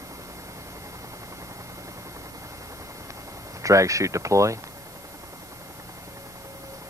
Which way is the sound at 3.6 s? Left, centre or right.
Right.